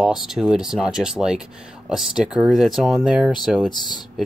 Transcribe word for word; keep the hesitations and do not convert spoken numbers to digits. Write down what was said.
To it. It's not just like a sticker that's on there, so it's it.